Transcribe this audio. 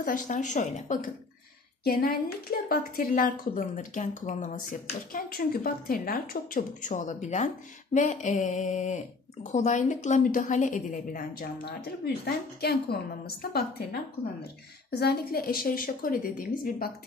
Arkadaşlar şöyle bakın. Genellikle bakteriler kullanılır gen klonlaması yapılırken. Çünkü bakteriler çok çabuk çoğalabilen ve kolaylıkla müdahale edilebilen canlılardır. Bu yüzden gen klonlamasında bakteriler kullanılır. Özellikle Escherichia coli dediğimiz bir bakteri.